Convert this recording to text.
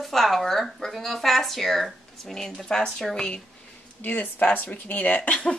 Flour. We're going to go fast here because we need, the faster we do this, the faster we can eat it.